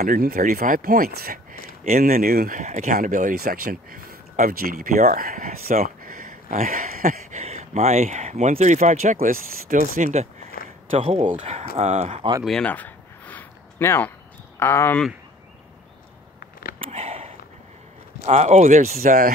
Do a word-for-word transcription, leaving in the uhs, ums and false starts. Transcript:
hundred thirty-five points in the new accountability section of G D P R. So I, my one thirty-five checklist still seemed to, to hold, uh, oddly enough. Now, um, uh, oh, there's, uh,